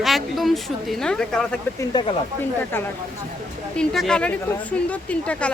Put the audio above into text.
একদম সুতি না? এটা কালার থাকবে তিনটা কালার। তিনটা কালার, তিনটা কালারই খুব সুন্দর, তিনটা কালার।